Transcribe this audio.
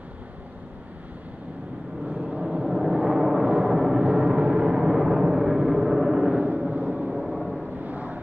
(no speech)